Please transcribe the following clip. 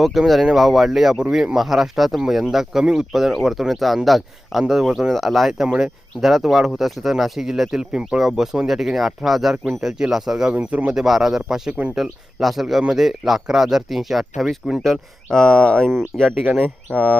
आवक कमी झाल्याने भाव वाढले. यापूर्वी महाराष्ट्रात यंदा कमी उत्पादन वर्तवण्याचा अंदाज वर्तवण्यात आला आहे. त्यामुळे दरात वाढ होत असल्याचं नाशिक जिल्ह्यातील पिंपळगाव बसवंत या ठिकाणी 18,000 क्विंटलची, लासलगाव विंचूरमध्ये 12,500 क्विंटल, लासलगावमध्ये 11,328 क्विंटल या ठिकाणी.